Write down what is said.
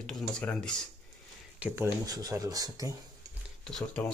Otros más grandes que podemos usarlos, ¿ok? Entonces ahorita vamos.